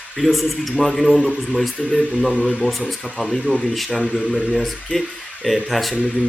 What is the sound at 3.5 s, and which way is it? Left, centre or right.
Speech, right.